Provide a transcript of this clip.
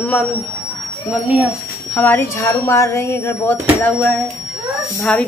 Mummy हमारी झाड़ू मार रही है, घर बहुत फैला हुआ है। भाभी।